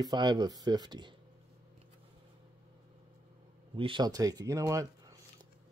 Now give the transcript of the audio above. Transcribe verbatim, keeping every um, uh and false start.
Five of fifty. We shall take it. You know what?